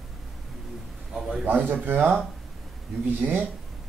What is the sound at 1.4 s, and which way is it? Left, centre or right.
Speech, right.